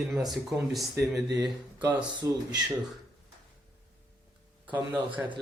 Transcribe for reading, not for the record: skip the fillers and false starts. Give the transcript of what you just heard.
Edilməsi kombi sistemidir. Qaz, su, işıq, kommunal xətlər.